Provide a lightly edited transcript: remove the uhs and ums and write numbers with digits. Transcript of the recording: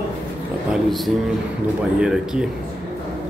Trabalhozinho no banheiro aqui.